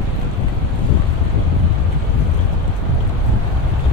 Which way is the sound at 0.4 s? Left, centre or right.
Left.